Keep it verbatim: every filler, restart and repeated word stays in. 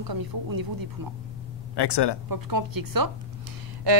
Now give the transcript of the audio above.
Comme il faut au niveau des poumons. Excellent. Pas plus compliqué que ça.